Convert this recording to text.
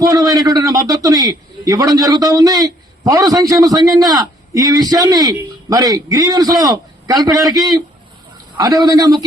సంపూర్ణమైనటువంటి మద్దతుని ఇవ్వడం జరుగుతూ ఉంది. పౌర సంక్షేమ సంఘంగా ఈ విషయాన్ని మరి గ్రీవెన్స్ లో కలెక్టర్ గారికి, అదేవిధంగా ముఖ్య